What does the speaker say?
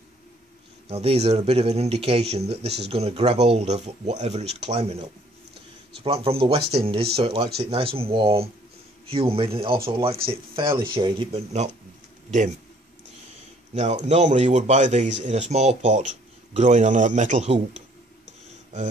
Now these are a bit of an indication that this is going to grab hold of whatever it's climbing up. It's a plant from the West Indies, so it likes it nice and warm, humid, and it also likes it fairly shaded but not dim. Now normally you would buy these in a small pot growing on a metal hoop.